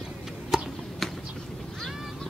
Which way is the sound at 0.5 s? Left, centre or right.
Centre.